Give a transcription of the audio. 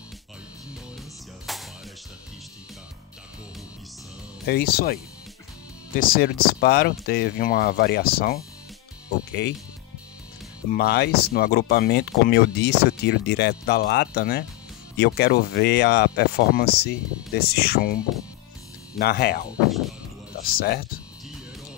É isso aí. Terceiro disparo teve uma variação, ok? Mas no agrupamento, como eu disse, eu tiro direto da lata, né? E eu quero ver a performance desse chumbo na real, tá certo?